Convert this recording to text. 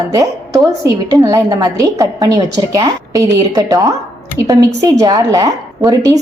வந்து தோல் சீவிட்டு நல்லா இந்த மாதிரி கட் பண்ணி வச்சுருக்கேன். இப்போ இது இருக்கட்டும். இப்போ மிக்சி ஜாரில் 1 டீ.